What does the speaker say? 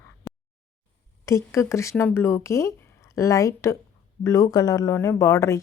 Thick Krishna బ్లూకి light blue కలర్లోనే border.